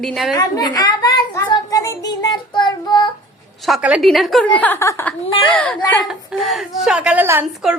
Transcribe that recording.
ডিনারের আমরা আবার সকালে ডিনার করব। সকালে ডিনার করবা? না, লাঞ্চ করব। সকালে লাঞ্চ করবা।